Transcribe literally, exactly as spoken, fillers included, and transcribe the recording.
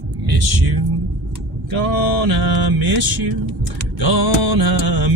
Miss you, gonna miss you, gonna.